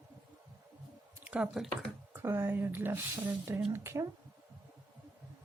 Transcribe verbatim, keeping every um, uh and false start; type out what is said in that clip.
Капелька клею для серединки.